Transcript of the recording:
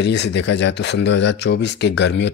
से देखा जाए तो सन 2024 के गर्मियों।